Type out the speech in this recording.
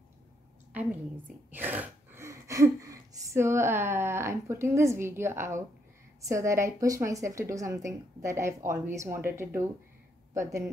I'm lazy. So I'm putting this video out so that I push myself to do something that I've always wanted to do, but then